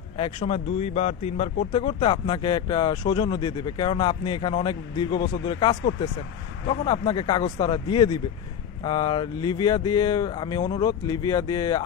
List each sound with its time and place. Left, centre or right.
0.2 s speech: centre